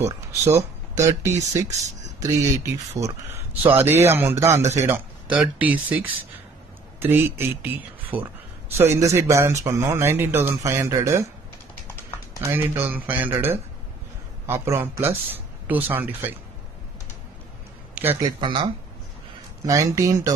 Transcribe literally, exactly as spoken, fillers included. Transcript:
So thirty six three eighty four. So அதே amount தான் அந்த சைடும், thirty six three eighty four. So இந்த side balance பண்ணோம். Nineteen thousand five hundred, nineteen thousand five hundred, அப்புறம் plus two seventy five. Calculate பண்ணால் nineteen.